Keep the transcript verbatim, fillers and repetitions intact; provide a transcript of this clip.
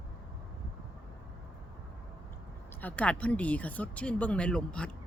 อากาศเพิ่นดีค่ะ สดชื่นเบิ่งแม่ลมพัด